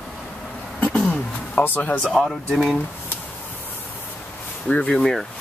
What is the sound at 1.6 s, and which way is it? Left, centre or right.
Speech, left.